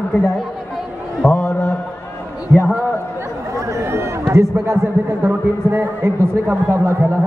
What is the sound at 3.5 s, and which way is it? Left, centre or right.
Chatter, right.